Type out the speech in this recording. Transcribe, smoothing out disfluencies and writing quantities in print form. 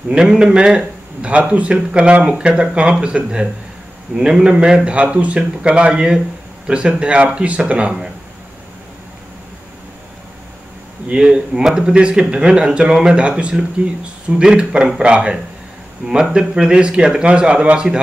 निम्न में धातु शिल्प कला मुख्यतः कहाँ प्रसिद्ध है? निम्न में धातु शिल्प कला ये प्रसिद्ध है आपकी सतना में। ये मध्य प्रदेश के विभिन्न अंचलों में धातु शिल्प की सुदीर्घ परंपरा है। मध्य प्रदेश के अधिकांश आदिवासी।